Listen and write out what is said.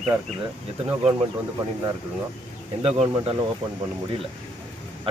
தான் இருக்குது. எத்தனையோ கவர்மெண்ட் வந்து பண்ணிட்டு தான் இருக்குதுங்க. எந்த கவர்மெண்ட்டாலும் ஓப்பன் பண்ண முடியல.